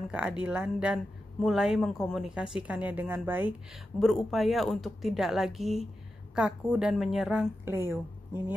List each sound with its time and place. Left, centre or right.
0.1 s speech: centre